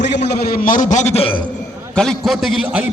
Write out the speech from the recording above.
പ്രിയമുള്ളവരെ, മറുഭാഗത്ത് കളിക്കോട്ടയിൽ.